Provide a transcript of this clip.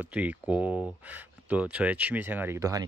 것도 있고 또 저의 취미생활이기도 하니까.